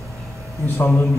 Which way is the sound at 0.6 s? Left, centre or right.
Left.